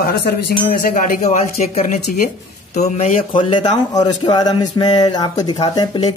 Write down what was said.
हर servicing में वैसे गाड़ी के वाल चेक करने चाहिए, तो मैं ये खोल लेता हूँ और उसके बाद हम इसमें आपको दिखाते हैं प्ले।